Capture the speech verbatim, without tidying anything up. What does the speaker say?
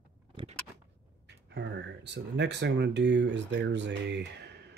All right, so the next thing I'm gonna do is there's a